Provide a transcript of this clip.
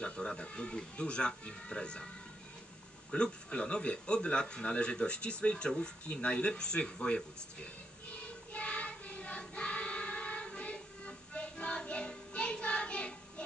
To rada klubu duża impreza. Klub w Klonowie od lat należy do ścisłej czołówki najlepszych w województwie. Kwiaty rozdamy. Dzień kobiet, dzień kobiet.